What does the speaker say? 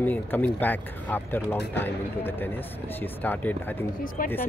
Coming back after a long time into the tennis. She started, I think this